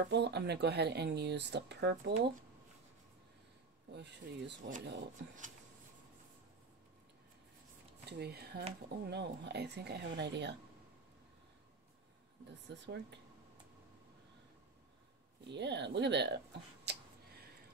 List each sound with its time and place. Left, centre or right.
0.1 s speech: right
3.9 s speech: right
8.1 s speech: right
12.6 s speech: right
15.5 s speech: right
16.9 s a sound: right